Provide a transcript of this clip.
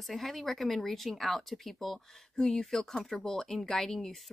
I highly recommend reaching out to people who you feel comfortable in guiding you